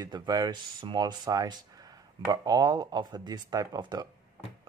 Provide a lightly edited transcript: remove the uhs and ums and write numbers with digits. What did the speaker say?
The very small size, but all of this type of the